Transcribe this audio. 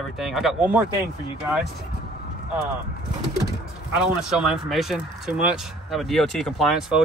Everything. I got one more thing for you guys. I don't want to show my information too much. I have a DOT compliance photo.